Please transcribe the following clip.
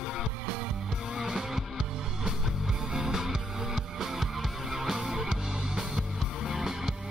(no speech)